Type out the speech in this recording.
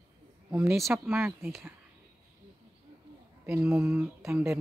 มุมนี้ชอบมากเลยค่ะ เป็นมุมทางเดิน